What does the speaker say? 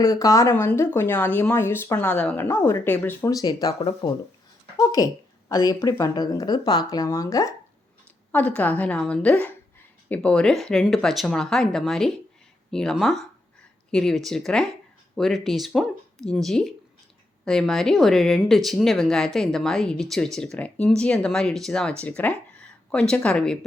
உங்களுக்கு காரம் வந்து கொஞ்சம் அதிகமாக யூஸ் பண்ணாதவங்கன்னா 1 டேபிள் ஸ்பூன் சேர்த்தா கூட போதும். ஓகே, அது எப்படி பண்ணுறதுங்கிறது பார்க்கலாம் வாங்க. அதுக்காக நான் வந்து இப்போ ஒரு 2 பச்சை மிளகாய் இந்த மாதிரி நீளமாக கீறி வச்சுருக்கிறேன். 1 டீஸ்பூன் இஞ்சி, அதே மாதிரி ஒரு 2 சின்ன வெங்காயத்தை இந்த மாதிரி இடித்து வச்சுருக்கிறேன். இஞ்சி அந்த மாதிரி இடித்து தான் வச்சுருக்கிறேன். கொஞ்சம் கருவேப்பிலை.